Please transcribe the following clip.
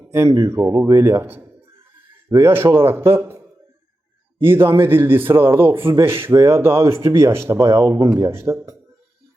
En büyük oğlu veliaht. Ve yaş olarak da idam edildiği sıralarda 35 veya daha üstü bir yaşta, bayağı olgun bir yaşta.